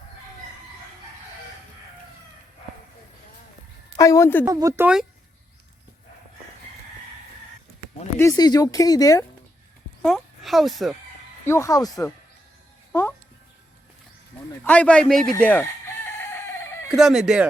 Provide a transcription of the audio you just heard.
I want to butoy. This is okay there? 어? House. Your house. 어? I buy maybe there. 그 다음에 there.